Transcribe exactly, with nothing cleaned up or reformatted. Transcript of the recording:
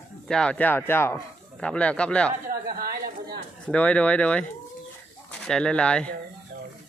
เจ้าเจ้าเจ้ากลับแล้วกลับแล้ว โดยโดยโดย ใจหลายๆ